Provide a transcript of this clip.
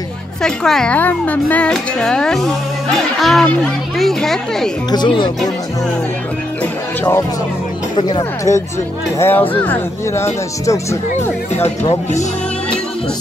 So Graham, imagine, be happy. Because all the women all got jobs and bringing up kids and houses and, you know, and they still no problems.